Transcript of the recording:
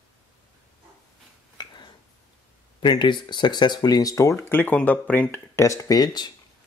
Printer is successfully installed. Click on the print test page.